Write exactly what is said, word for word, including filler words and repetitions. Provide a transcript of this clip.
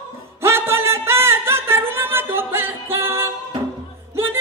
Ọ̀tọ̀lẹ̀gbẹ́ tó gbẹrú mọ́mọ́ tó gbẹ kọ́. Mo ní.